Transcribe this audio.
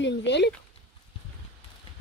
Велик.